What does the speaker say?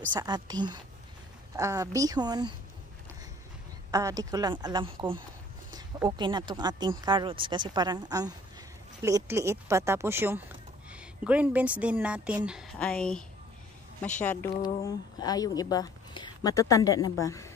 Sa ating bihon. Di ko lang alam kung okay na tong ating carrots kasi parang ang liit-liit pa. Tapos yung green beans din natin ay masyadong yung iba matatanda na ba.